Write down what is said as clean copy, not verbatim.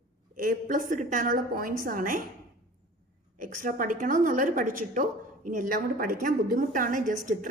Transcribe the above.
A+ കിട്ടാനുള്ള points ആണേ. Extra പഠിക്കണമെന്നുള്ളവർ പഠിച്ചിട്ടോ. ഇനി എല്ലാം കൂടി പഠിക്കാൻ ബുദ്ധിമുട്ടാണ്. ജസ്റ്റ് ഇത്ര.